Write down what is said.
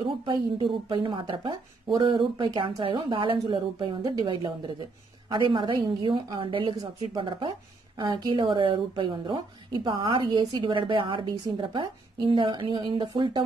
Root pi into root பைன்னு மாத்துறப்ப ஒரு root by cancel ஆயிரும், balance உள்ள ரூட் பை வந்து டிவைட்ல வந்துருது. அதே மாதிரி தான் இங்கேயும் டெல்லுக்கு சப்ஸ்டியூட் பண்றப்ப கீழே ஒரு ரூட் பை வந்துரும். இப்போ RAC divide by ஆர்டிசின்றப்ப இந்த ஃபுல் டேர்ம்.